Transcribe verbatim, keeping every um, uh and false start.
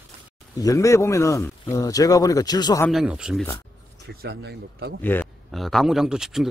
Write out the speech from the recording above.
열매에 보면은 어, 제가 보니까 질소 함량이 높습니다. 질소 함량이 높다고? 예. 어, 강우량도 집중돼.